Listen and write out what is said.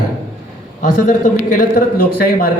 असं जर तुम्ही केलं तरच लोकशाही मार्ग.